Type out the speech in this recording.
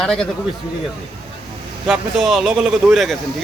গেছে, খুব স্পিডে গেছে। তো আপনি তো লগে লগে দৌড়ে গেছেন, ঠিক?